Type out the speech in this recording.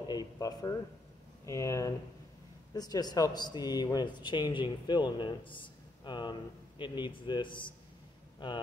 A buffer, and this just helps when it's changing filaments, it needs this.